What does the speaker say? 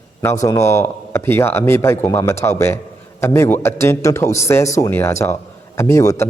နောက်ဆုံးတော့အဖေကအမေဘိုက်ကိုမှမထောက်ပဲအမေကိုအတင်းတွတ်ထုတ်ဆဲဆိုနေတာကြောင့်အမေကိုတ